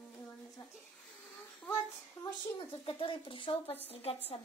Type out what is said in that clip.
Его назвать. Вот мужчина тут, который пришел подстригать собаку.